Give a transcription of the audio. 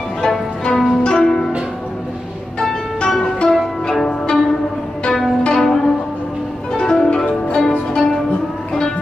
(no speech)